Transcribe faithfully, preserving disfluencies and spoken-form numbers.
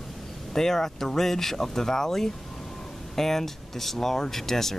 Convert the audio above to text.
They are at the ridge of the valley and this large desert.